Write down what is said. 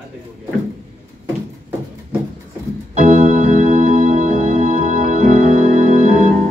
I think we'll get it.